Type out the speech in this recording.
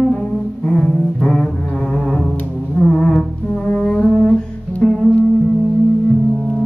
(no speech)